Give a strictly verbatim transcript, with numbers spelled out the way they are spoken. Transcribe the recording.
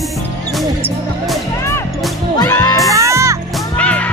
Wala!